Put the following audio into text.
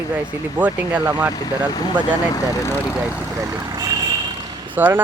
Guys, ಇಲ್ಲಿ boating ಎಲ್ಲ ಮಾಡ್ತಿದ್ದಾರೆ. ಅಲ್ಲಿ ತುಂಬ ಜನ ಇದ್ದಾರೆ ನೋಡಿ ಗಾಯ್ಸ್. ಇದರಲ್ಲಿ ಸ್ವರ್ಣ.